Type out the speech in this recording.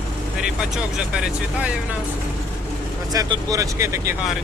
Ріпачок вже перецвітає в нас. Оце тут бурачки такі гарні.